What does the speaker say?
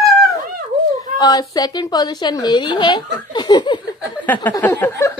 और second position मेरी है।